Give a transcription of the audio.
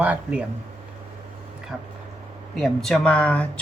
าดเหลี่ยม ครับ เหลี่ยมจะมา